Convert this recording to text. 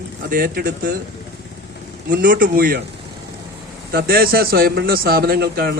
അത് ഏറ്റെടുത്ത് മുന്നോട്ട് പോവുകയാണ്. തദ്ദേശ സ്വയംഭരണ സ്ഥാപനങ്ങൾക്കാണ്.